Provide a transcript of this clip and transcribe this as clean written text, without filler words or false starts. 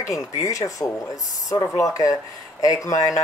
Frigging beautiful. It's sort of like a Aigmone